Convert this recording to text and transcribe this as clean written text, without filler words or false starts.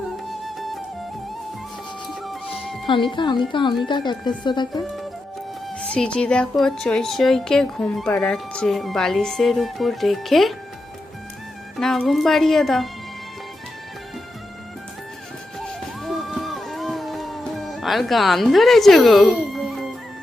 হামিকা হামিকা হামিকা cactus দেখো। সৃজি দেখো চৈ চৈকে ঘুম পাড়াচ্ছে বালিশের উপর রেখে। না, ঘুম পাড়িয়ে দাও। আর গান ধরেছে গো।